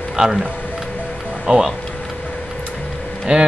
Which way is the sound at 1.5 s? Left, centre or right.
Right.